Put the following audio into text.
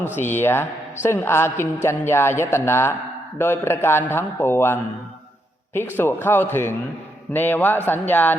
เสียซึ่งอากิญจัญญายตนะโดยประการทั้งปวง ภิกษุเข้าถึงเนวสัญญา